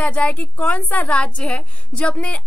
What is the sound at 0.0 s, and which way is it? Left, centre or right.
A woman's voice, left.